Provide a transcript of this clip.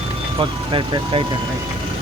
Okay, right right right right.